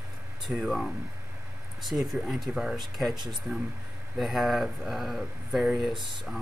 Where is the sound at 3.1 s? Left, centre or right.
Right.